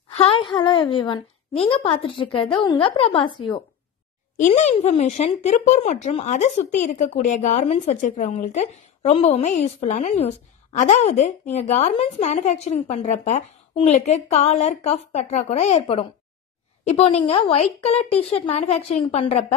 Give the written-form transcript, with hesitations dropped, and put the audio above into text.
Hi hello everyone, நீங்கள் பார்த்துட்டு இருக்கிறது உங்கள் பிரபாஸ் வியூ. இந்த இன்ஃபர்மேஷன் திருப்பூர் மற்றும் அதை சுற்றி இருக்கக்கூடிய கார்மெண்ட்ஸ் வச்சிருக்கிறவங்களுக்கு ரொம்பவுமே யூஸ்ஃபுல்லான நியூஸ். அதாவது நீங்கள் கார்மெண்ட்ஸ் மேனுஃபேக்சரிங் பண்ணுறப்ப உங்களுக்கு காலர் கஃப் பற்றாக்குறை ஏற்படும். இப்போ நீங்கள் white colour T-shirt manufacturing பண்ணுறப்ப